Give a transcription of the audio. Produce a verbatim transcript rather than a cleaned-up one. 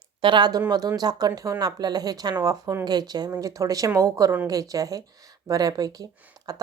तर अधूनमधून झाकण ठेवून आपल्याला हे छान वाफवून घ्यायचे आहे, म्हणजे थोडेसे मऊ करून घ्यायचे आहे बऱ्यापैकी. आता.